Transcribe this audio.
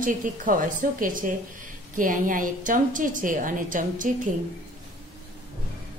ચમચીથી ખવાય. શું કે છે કે અહીંયા એક ચમચી છે અને ચમચીથી.